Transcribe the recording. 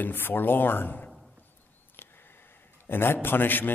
Forlorn. And that punishment